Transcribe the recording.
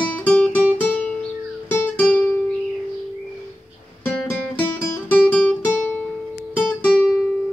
(no speech)